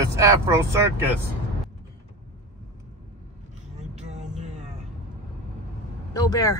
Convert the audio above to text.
Afro Circus. Right down there. No bear.